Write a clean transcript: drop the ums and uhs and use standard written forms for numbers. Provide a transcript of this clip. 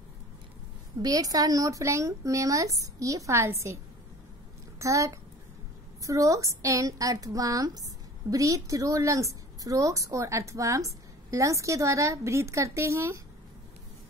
Bats are not flying mammals, ये false है। Third, frogs and earthworms breathe through lungs. Frogs और earthworms lungs के द्वारा breathe करते हैं।